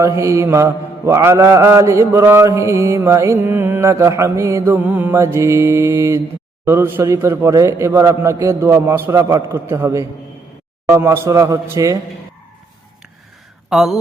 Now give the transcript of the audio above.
ইব্রাহিম ওয়া আলা আলি ইব্রাহিম ইন্নাকা হামিদুম মাজিদ। দরুদ শরীফের পরে এবার আপনাকে দোয়া মাসুরা পাঠ করতে হবে। দোয়া মাসুরা হচ্ছে।